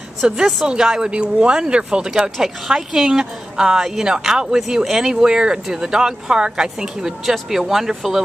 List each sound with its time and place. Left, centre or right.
0.2 s a woman's voice: centre; by 2.0 s right
2.7 s speech: centre